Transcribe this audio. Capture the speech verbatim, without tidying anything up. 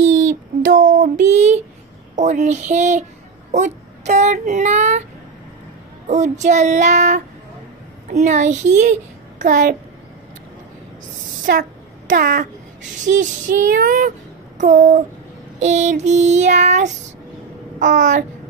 धोबी उन्हें उतना उजला नहीं कर सकता। शिष्यों को एलियास और।